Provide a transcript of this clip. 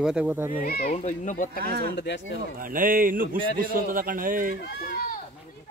ಇವತ್ತೇ ಗೊತ್ತಾದ. ಸೌಂಡ್ ಇನ್ನೂ ಬತ್ತ ಸೌಂಡ್ ಜಾಸ್ತಿ ಅಣ್ಣ, ಇನ್ನೂ ಬುಸ್ ಬುಸ್ ಅಂತದ ಕಣ.